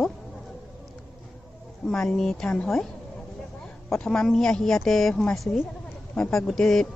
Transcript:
মালিনী থান হয়। প্ৰথম আমি আহি ইয়াতে সোমাইছোঁহি। মই এপাক গোটেই।